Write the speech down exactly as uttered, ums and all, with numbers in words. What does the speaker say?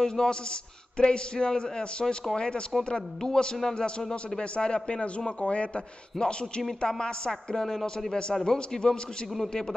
Nossas três finalizações corretas contra duas finalizações do nosso adversário, apenas uma correta. Nosso time tá massacrando o nosso adversário. Vamos que vamos, que o segundo tempo.